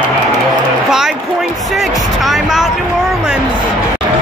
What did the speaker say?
5.6, timeout New Orleans.